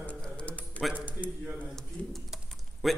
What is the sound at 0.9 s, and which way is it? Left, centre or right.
Speech, right.